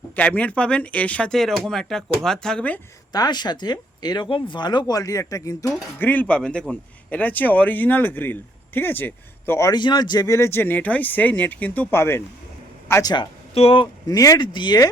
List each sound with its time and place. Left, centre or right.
0.2 s a man's voice: left
1.3 s speech: centre
3.1 s speech: left
6.0 s a man's voice: left
9.7 s a man's voice: left
10.2 s a man's voice: left
11.9 s speech: left
14.1 s speech: left